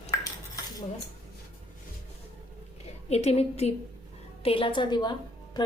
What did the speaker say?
बघा, इथे मी तेलाचा दिवा.